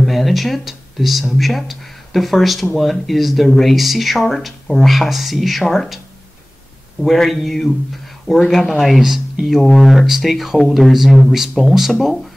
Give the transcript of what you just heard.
Manage it, this subject. The first one is the RACI chart or RACI chart, where you organize your stakeholders in responsible,